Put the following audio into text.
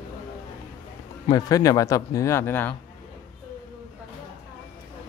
Mệt phết nhờ, bài tập như thế nào thế nào?